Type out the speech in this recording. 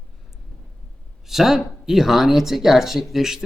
Sen ihaneti gerçekleştir.